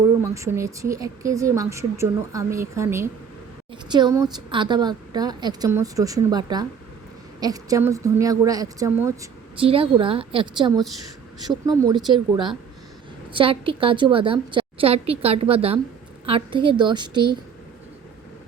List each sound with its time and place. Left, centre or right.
0.2 s a woman's voice: centre